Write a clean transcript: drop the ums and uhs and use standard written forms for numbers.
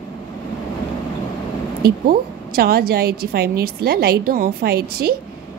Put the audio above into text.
இப்போது சார்ஜ் ஆயிடுச்சு. 5 மினிட்ஸில் லைட்டும் ஆஃப் ஆயிடுச்சு.